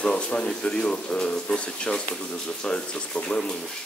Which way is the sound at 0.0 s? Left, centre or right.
Left.